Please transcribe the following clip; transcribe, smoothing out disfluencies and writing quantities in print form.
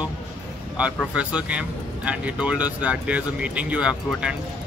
Our professor came and he told us that there's a meeting you have to attend.